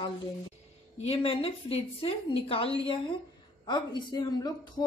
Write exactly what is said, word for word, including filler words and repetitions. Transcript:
डाल देंगे। ये मैंने फ्रिज से निकाल लिया है। अब इसे हम लोग थोड़ा।